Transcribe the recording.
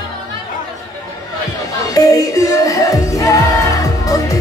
Ei yöhön jää. On.